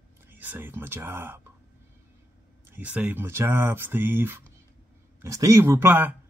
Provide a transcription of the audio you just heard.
He saved my job. He saved my job, Steve. And Steve replied,